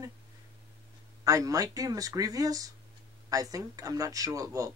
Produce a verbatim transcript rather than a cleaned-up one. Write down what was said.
I might do Misgrievous. I think. I'm not sure. Well,